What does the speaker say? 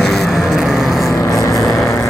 (no speech)